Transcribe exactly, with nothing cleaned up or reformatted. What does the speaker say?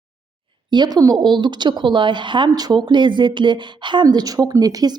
Yapımı oldukça kolay, hem çok lezzetli hem de çok nefis.